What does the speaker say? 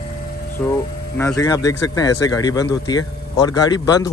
सो नाज़रीन, आप देख सकते हैं ऐसे गाड़ी बंद होती है और गाड़ी बंद।